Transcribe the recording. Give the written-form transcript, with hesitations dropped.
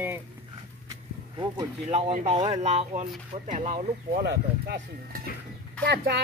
Kuv kuj tsis los ua ntau, los ua puav tes los ua lub puav lawm tab sis.